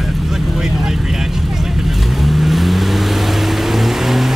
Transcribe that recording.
It's like a way delayed reaction. It's like